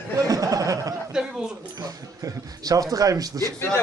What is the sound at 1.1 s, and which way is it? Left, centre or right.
Speech, centre.